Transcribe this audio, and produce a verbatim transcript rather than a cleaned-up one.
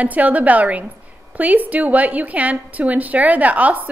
Until the bell rings. Please do what you can to ensure that all